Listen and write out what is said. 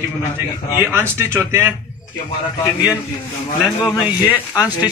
ये अनस्टिच होते हैं इंडियन लहंगों में, ये अनस्टिच।